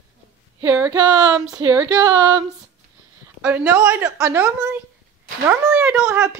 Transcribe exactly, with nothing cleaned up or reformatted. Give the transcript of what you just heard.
Here it comes, here it comes. I know I, don't, I normally, normally I don't have